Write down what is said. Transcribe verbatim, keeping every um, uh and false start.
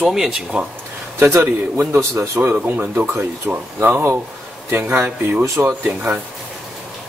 桌面情况，在这里 Windows 的所有的功能都可以做。然后点开，比如说点开。